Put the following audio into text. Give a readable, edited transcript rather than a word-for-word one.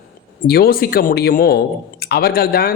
யோசிக்க முடியுமோ அவர்கள்தான்.